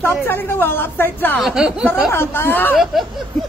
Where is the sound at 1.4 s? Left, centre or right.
Centre.